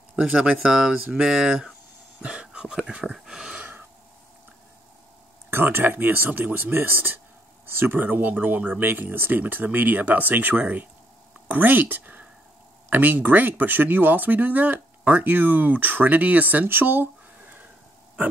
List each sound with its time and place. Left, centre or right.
0.1 s speech: centre
3.5 s breathing: right
5.5 s speech: right